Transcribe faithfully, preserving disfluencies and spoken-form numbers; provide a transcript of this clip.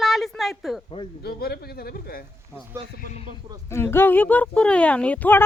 आलीच नाही तर. होय. गहू बऱ्यापैकी झाले बरं काय, दिसतो असं पण भरपूर असतं. गहू हे भरपूर आहे आणि थोडा.